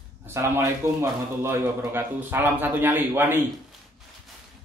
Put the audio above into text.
Assalamualaikum warahmatullahi wabarakatuh. Salam satu nyali, wani.